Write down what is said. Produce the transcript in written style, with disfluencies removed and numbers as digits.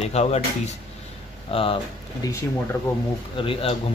देखा होगा DC motor को मूव घुमा।